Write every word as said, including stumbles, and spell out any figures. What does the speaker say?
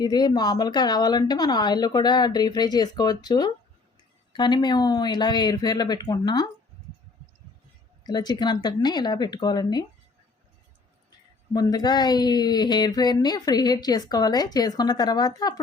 ఇది మామూలుగా కావాలంటే మనం ఆయిల్లో కూడా డీప్ ఫ్రై చేసుకోవచ్చు, కానీ మేము ఇలాగ ఎయిర్ ఫ్రైయర్లో పెట్టుకుంటున్నాం. ఇలా చికెన్ అంతటిని ఇలా పెట్టుకోవాలండి. ముందుగా ఈ హెయిర్ ఫ్రైయర్ని ఫ్రీ హీట్ చేసుకోవాలి. చేసుకున్న తర్వాత అప్పుడు.